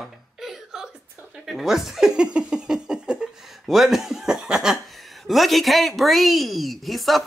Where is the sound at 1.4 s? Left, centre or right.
Centre.